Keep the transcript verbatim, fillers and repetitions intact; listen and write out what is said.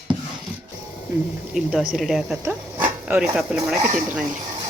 ಹ್ಞೂ ಇಲ್ಲಿ ದೋಸೆ ರೆಡಿ ಆಗತ್ತ. ಅವ್ರಿಗೆ ಕಾಪಲ್ಯ ಮಾಡಕ್ಕೆ ಇಟ್ಟೀನಿ ರೀ ನಾ ಇಲ್ಲಿ.